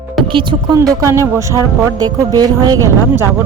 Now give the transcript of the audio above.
কিছুক্ষণ দোকানে বসার পর দেখো বের হয়ে গেলাম, যাব।